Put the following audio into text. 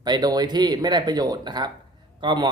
ไปโดยที่ไม่ได้ประโยชน์นะครับ ก็เหมาะ